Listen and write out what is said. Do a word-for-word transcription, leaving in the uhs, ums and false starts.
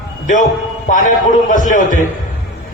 देव पाण्यात बुडून बसले होते.